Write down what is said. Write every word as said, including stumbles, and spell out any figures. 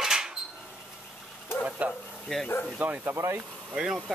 ¿Cómo está? Bien. ¿Y Tony está por ahí? Hoy no está.